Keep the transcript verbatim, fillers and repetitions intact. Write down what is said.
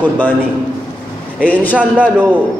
Qurbani. Et Inch'Allah, lo.